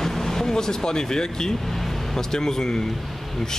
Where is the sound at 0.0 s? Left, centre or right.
Centre.